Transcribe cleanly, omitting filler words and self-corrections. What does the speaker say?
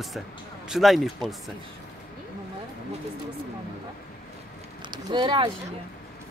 Polsce. Przynajmniej w Polsce. Numer, bo to jest głosowane, tak? Wyraźnie.